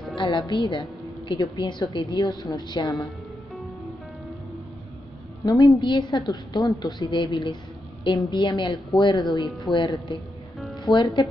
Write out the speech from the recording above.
A la vida que yo pienso que Dios nos llama. No me envíes a tus tontos y débiles, envíame al cuerdo y fuerte, fuerte.